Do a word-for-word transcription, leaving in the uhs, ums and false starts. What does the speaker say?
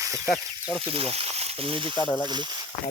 तर काढ काढतो दे बा, पण मी बी काढायला लागलो.